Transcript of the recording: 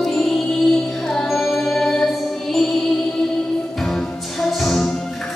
Because he touched me.